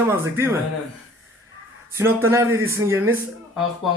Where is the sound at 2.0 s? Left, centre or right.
Centre.